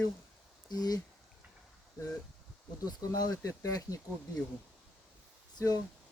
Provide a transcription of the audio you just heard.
І удосконалити техніку бігу. Все.